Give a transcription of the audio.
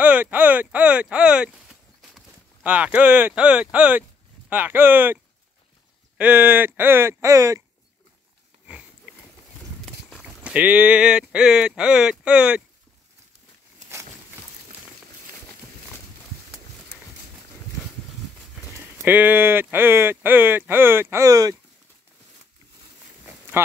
Hut, hut, hut, hut. Hut, hut, hut. Hut. Hut, hut, hut. Hut, hut, hut, hut. Hut, hut, hut, hut, hut.